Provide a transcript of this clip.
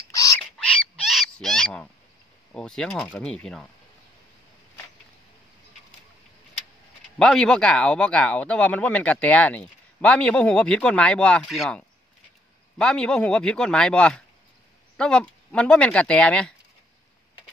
เสียงฮ้อง โอ้ เสียงฮ้องก็มีพี่น้อง บ่าวมีบ่กล้าเอา บ่กล้าเอา แต่ว่ามันบ่แม่นกระแตนี่ บ่าวมีบ่ฮู้ว่าผิดกฎหมายบ่พี่น้อง บ่าวมีบ่ฮู้ว่าผิดกฎหมายบ่ แต่ว่ามันบ่แม่นกระแตแหม